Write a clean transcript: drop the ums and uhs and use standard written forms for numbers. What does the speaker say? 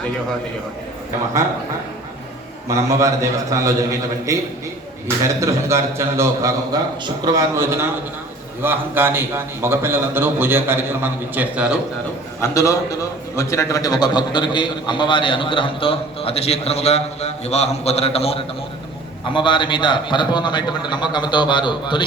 జయో జయో. నమః. మన అమ్మవారి దేవస్థానంలో జరిగేటువంటి ఈ హరిద్ర శృంగార్చనలో భాగంగా శుక్రవారం రోజున వివాహం కాని మగపిల్లలందరూ పూజా కార్యక్రమానికి ఇచ్చేస్తారు. అందులో వచ్చినటువంటి ఒక భక్తుడికి అమ్మవారి అనుగ్రహంతో అతిశీఘ్రముగా వివాహం కుదరటము, అమ్మవారి మీద పరిపూర్ణమైనటువంటి నమ్మకంతో వారు తొలి.